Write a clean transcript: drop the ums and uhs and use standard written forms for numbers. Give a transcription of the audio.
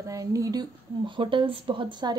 हैं। Need hotels बहुत सारे।